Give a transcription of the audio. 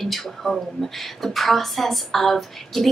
Into a home, the process of giving